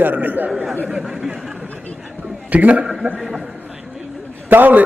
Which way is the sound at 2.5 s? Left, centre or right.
Right.